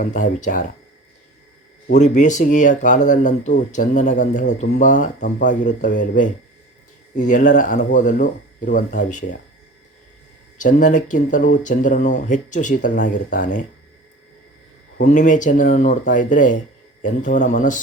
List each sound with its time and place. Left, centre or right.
0.0 s speech: left
2.0 s speech: left
7.2 s speech: left
10.6 s speech: left
15.0 s speech: left